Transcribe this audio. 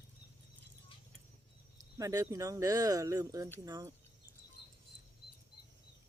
มาเด้อพี่น้องเด้อ ลืมเอิ้นพี่น้อง